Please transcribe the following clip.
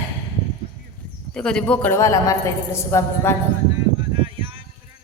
ते कधी बोकडवाला मारताय तिकडे सुबाबळ बांधावर.